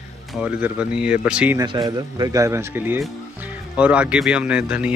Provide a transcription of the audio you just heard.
और इधर बनी ये बरसीन है शायद गाय भैंस के लिए। और आगे भी हमने धनिया।